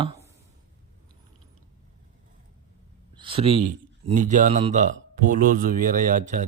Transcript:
Shri Nijananda Poloju Veerayacharya.